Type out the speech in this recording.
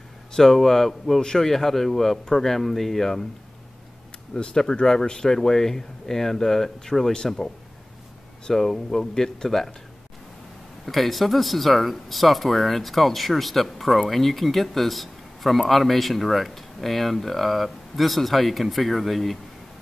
So we'll show you how to program the stepper driver straight away, and it's really simple. So we'll get to that. Okay, so this is our software, and it's called SureStep Pro, and you can get this from Automation Direct. And this is how you configure the